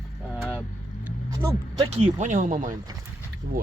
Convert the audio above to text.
Ну, такі, поняли, моменти. Вот.